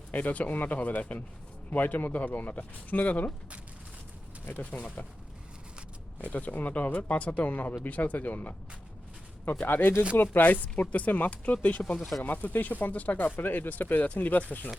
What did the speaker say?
এটা হচ্ছে ওনাটা হবে, দেখেন হোয়াইটের মধ্যে হবে ওনাটা। সুন্দর করে ধরো। এটা হচ্ছে ওনাটা, এটা হচ্ছে ওনাটা হবে, 5 হাতে ওনা হবে, বিশাল সাইজের ওনা। ওকে, আর এই ড্রেসগুলোর প্রাইস পড়তেছে মাত্র 2350 টাকা। মাত্র 2350 টাকা আপনারা এই ড্রেসটা পেয়ে যাচ্ছেন লিবাস ফ্যাশন।